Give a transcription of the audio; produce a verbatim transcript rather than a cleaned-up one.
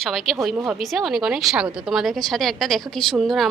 সবাইকে হৈমু হবিসে অনেক অনেক স্বাগত। তোমাদেরকে সাথে একটা দেখো কি সুন্দর।